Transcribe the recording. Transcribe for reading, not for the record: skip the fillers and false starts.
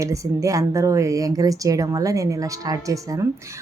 తెలిసింది. అందరూ ఎంకరేజ్ చేయడం వల్ల నేను ఇలా స్టార్ట్ చేశాను.